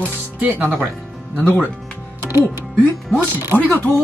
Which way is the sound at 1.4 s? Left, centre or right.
Left.